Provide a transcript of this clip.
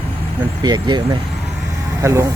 มันเปียกเยอะไหม ถ้าหลวง